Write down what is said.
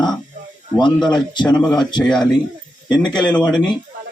వందల జనముగా చేయాలి. ఎన్నిక లేని వాడిని.